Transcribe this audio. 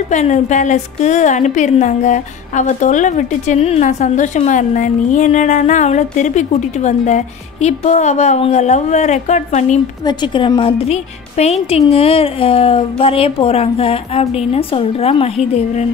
பேலஸ்க்கு அனுப்பியிருந்தாங்க. அவள் தொல்லை விட்டுச்சுன்னு நான் சந்தோஷமாக இருந்தேன். நீ என்னடானா அவளை திருப்பி கூட்டிகிட்டு வந்த. இப்போது அவள் அவங்க லவ்வை ரெக்கார்ட் பண்ணி வச்சுக்கிற மாதிரி பெயிண்டிங்கு வரைய போகிறாங்க அப்படின்னு சொல்கிறா மஹிதேவரன்.